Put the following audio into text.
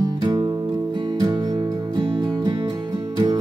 (no speech)